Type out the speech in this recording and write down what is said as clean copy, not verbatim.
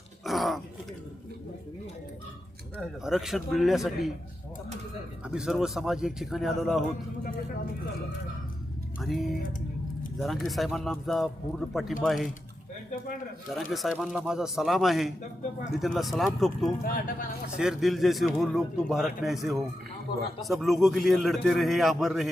आरक्षण मिळण्यासाठी आम्ही सर्व समाज एक ठिकाणी आलेलो आहोत आणि जरांगे साहेबांना आमचा पूर्ण पाठिंबा आहे. जरांगे साहेबांना माझा सलाम आहे. मी त्यांना सलाम ठोकतो. शेर दिल जैसे हो लोग तो भारत में ऐसे हो, सब लोगों के लिए लड़ते रहे, अमर रहे.